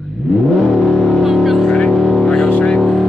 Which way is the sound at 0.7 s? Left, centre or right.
Centre.